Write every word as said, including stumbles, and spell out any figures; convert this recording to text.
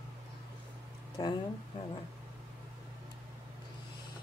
Tá? Olha lá.